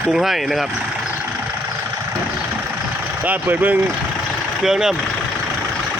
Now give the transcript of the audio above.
ปรุงให้นะครับ ได้เปิดเบื้อง เครื่องน้ำ